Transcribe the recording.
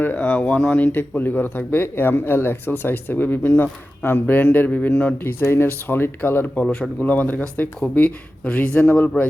One one intact পলি করা থাকবে, M L XL size থাকবে। বিভিন্ন ব্র্যান্ডের, বিভিন্ন ডিজাইনের সলিড কালার পলো শার্টগুলো আমাদের কাছ থেকে খুবই রিজনেবল প্রাইস।